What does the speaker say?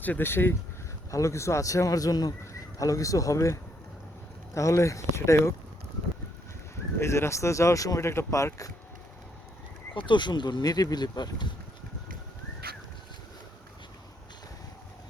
দেশেই ভালো কিছু আছে আমার জন্য, ভালো কিছু হবে, তাহলে সেটাই হোক। এই যে রাস্তায় যাওয়ার সময় এটা একটা পার্ক, কত সুন্দর নিরিবিলি পার্ক।